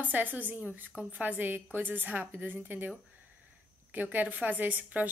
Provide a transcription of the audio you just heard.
Processozinhos, como fazer coisas rápidas, entendeu? Porque eu quero fazer esse projeto.